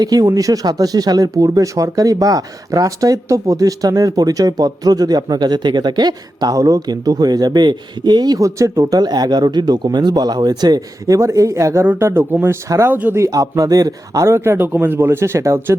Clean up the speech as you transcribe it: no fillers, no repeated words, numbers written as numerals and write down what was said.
দেখি 1987 সালের পূর্বে সরকারি বা রাষ্ট্রায়ত্ত প্রতিষ্ঠানের পরিচয়পত্র যদি আপনার কাছে থেকে থাকে তাহলেও কিন্তু হয়ে যাবে। এই হচ্ছে টোটাল 11টি ডকুমেন্টস বলা হয়েছে। এবার এই 11টা ডকুমেন্টস ছাড়াও যদি আপনাদের আরও একটা ডকুমেন্টস বলেছে, সেটা হচ্ছে